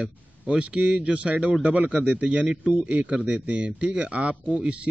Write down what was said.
और इसकी जो साइड है वो डबल कर देते हैं, यानी 2A कर देते हैं, ठीक है। आपको इसी।